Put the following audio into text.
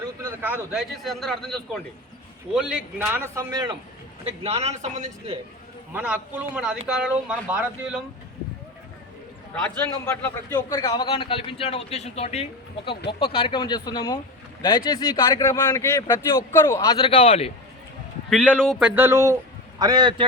జరుగుతున్నది కాదు. దయచేసి అందరూ అర్థం చేసుకోండి. ఓన్లీ జ్ఞాన సమ్మేళనం అంటే జ్ఞానానికి సంబంధించింది. మన హక్కులు, మన అధికారాలు, మన భారతీయులం రాజ్యాంగం పట్ల ప్రతి ఒక్కరికి అవగాహన కల్పించాలనే ఉద్దేశంతో ఒక గొప్ప కార్యక్రమం చేస్తున్నాము. దయచేసి ఈ కార్యక్రమానికి ప్రతి ఒక్కరూ హాజరు కావాలి. పిల్లలు, పెద్దలు అనే.